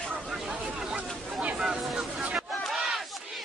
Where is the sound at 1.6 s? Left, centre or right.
Centre.